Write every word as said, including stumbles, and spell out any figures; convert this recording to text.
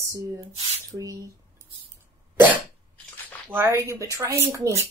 Two, three. Why are you betraying me?